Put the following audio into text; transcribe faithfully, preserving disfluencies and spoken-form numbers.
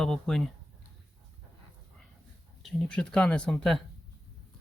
Popłynie. Czyli przytkane są te.